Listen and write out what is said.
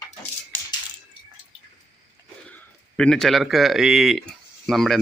പിന്നെ ചിലർക്ക് ഈ നമ്മുടെ